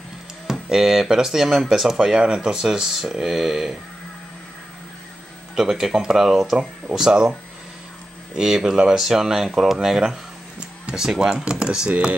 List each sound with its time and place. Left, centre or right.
0.5 s speech: centre
5.6 s speech: centre
8.4 s speech: centre
11.6 s speech: centre